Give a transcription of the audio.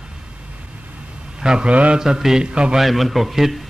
ถ้าเผลอสติเข้าไปมันก็คิด